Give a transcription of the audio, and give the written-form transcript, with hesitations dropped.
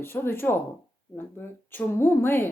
Що до чого? Якби, чому ми?